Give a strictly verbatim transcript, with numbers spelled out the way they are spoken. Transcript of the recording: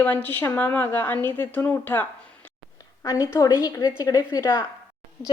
देवांची क्षमा मागा आणि तेथून उठा आणि थोडे इकडे तिकडे फिरा.